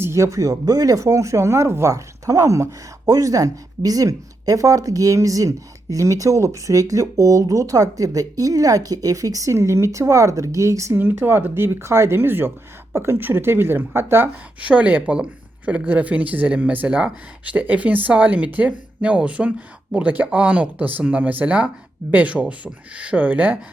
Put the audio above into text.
Yapıyor. Böyle fonksiyonlar var. Tamam mı? O yüzden bizim f artı g'mizin limiti olup sürekli olduğu takdirde illaki fx'in limiti vardır, gx'in limiti vardır diye bir kaidemiz yok. Bakın, çürütebilirim. Hatta şöyle yapalım. Şöyle grafiğini çizelim mesela. İşte f'in sağ limiti ne olsun? Buradaki A noktasında mesela 5 olsun. Şöyle.